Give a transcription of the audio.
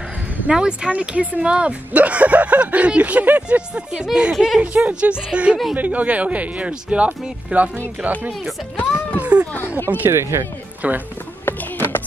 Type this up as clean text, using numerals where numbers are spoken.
Now it's time to kiss and love. Give me a kiss. Give me a kiss. You can't just Give me. Make, okay, here, just get off me. Get off me. Get off me. Kiss. No. I'm kidding. Here, come here.